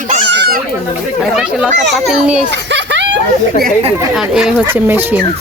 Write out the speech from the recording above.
আর পাশে লতা পাতিল নিয়ে, আর এ হচ্ছে মেশিন।